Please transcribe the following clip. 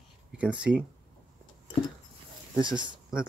You can see this is